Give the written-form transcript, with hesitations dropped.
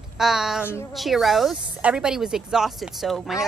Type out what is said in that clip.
Churros. Everybody was exhausted, so my